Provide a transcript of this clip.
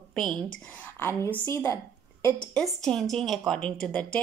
paint, and you see that it is changing according to the